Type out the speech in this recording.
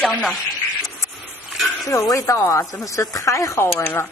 香的，这个味道啊，真的是太好闻了。